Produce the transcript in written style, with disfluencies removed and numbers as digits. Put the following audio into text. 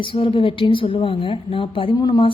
விஸ்வரூப வெற்றின்னு சொல்லுவாங்க. நான் 13 மாதம்.